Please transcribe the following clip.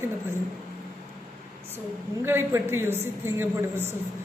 இந்த பதிவு. ஸோ உங்களை பற்றி யோசி, think about yourself.